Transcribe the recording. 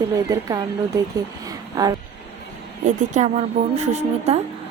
এদের কাণ্ড দেখে। আর এদিকে আমার বোন সুস্মিতা।